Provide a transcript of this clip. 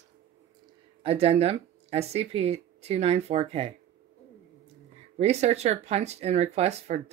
Addendum SCP-294-K. Researcher punched in request for